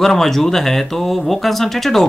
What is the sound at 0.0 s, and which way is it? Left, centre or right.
Speech, centre.